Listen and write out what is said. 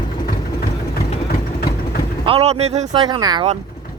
เอารอบนี้ถึงใส่ข้างหน้าก่อน